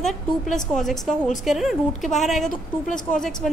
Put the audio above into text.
था 2 plus cos x का whole square है ना, रूट के बाहर आएगा तो 2 plus cos x बन।